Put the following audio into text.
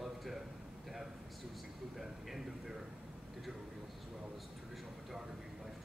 Love to have students include that at the end of their digital reels as well as traditional photography, life.